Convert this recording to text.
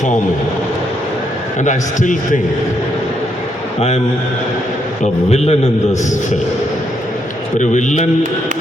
Performing. And I still think I am a villain in this film. ഒരു villain.